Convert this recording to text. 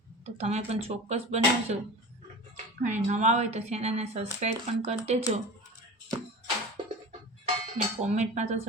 તો તમે પણ ચોક્કસ બનાવજો અને નવા હોય તો ચેનલને સબસ્ક્રાઈબ પણ કરી દેજો અને કોમેન્ટમાં તો.